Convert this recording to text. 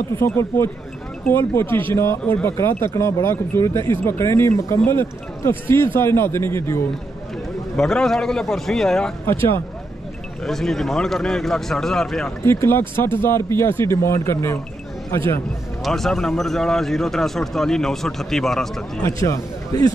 تساں کول پہنچی اچھنا اور بکرا تکنا بڑا خوبصورت ہے۔ اس بکرے نی مکمل تفصیل سارے ناظرین کی دیو۔ بکرا ساڑے کول پرسوں ہی آیا۔ اچھا۔ اس نی ڈیمانڈ کرنے 1,60,000 روپیہ۔ 1,60,000 روپیہ اس نی ڈیمانڈ کرنے ہو۔ اچھا۔ واٹس ایپ نمبر جاڑا 0348 938 1237۔ اچھا، تے اس